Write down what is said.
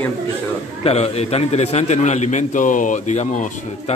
Enriquecedor. Claro, tan interesante en un alimento, digamos, tan